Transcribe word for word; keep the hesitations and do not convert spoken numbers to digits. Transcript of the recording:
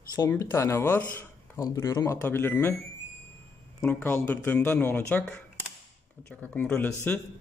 Son bir tane var. Kaldırıyorum, atabilir mi? Bunu kaldırdığımda ne olacak? Kaçak akım rölesi.